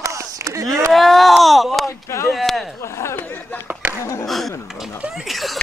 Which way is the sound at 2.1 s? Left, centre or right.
Left.